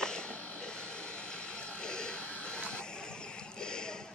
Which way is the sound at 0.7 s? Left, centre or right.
Left.